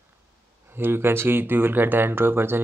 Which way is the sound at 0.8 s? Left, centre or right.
Right.